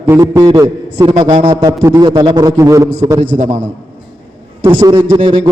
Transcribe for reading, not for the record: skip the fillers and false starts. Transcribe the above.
വിളിപ്പേര് cinema കാണാത്ത പുതിയ തലമുറയ്ക്ക് പോലും സുപരിചിതമാണ്. തൃശൂർ എഞ്ചിനീയറിംഗ്.